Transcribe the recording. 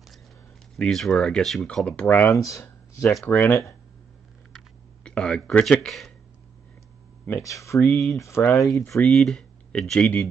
These were, I guess you would call the bronze. Zach Granite, Grichuk, Max Fried, and J.D.